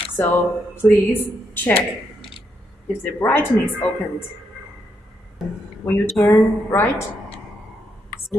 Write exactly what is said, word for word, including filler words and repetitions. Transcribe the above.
So please check if the brightness opened. When you turn right,